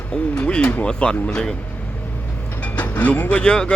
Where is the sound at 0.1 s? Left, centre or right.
Left.